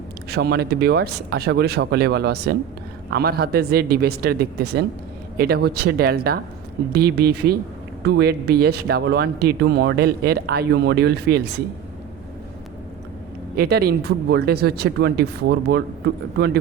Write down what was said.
সম্মানিত ভিউয়ার্স, আশা করি সকলে ভালো আছেন। আমার হাতে যে ডিভাইসটা দেখতেছেন, এটা হচ্ছে delta DBP 28BS11T2 model এর IO module PLC. এটার ইনপুট ভোল্টেজ হচ্ছে 24 ভোল্ট, 20।